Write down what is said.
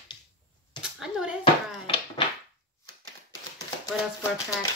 I know that's right. What else for attraction?